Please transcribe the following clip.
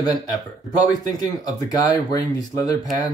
Event ever. You're probably thinking of the guy wearing these leather pants.